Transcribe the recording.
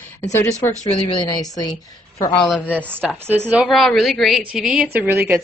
And so it just works really, really nicely for all of this stuff. So this is overall really great TV. It's a really good